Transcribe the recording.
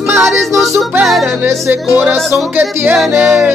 Mares no superan ese corazón que tiene.